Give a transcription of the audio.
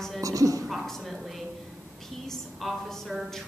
Approximately peace officer.